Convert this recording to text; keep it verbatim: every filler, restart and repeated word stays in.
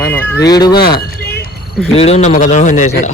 వీడు కూడా వీడు నమ్మక ద్రోహం చేశాడు.